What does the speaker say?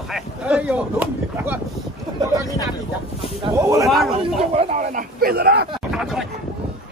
哎呦，我来拿，我来拿，我来拿，被子呢？